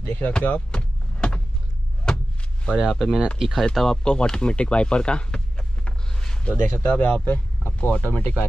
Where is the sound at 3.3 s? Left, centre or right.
Centre.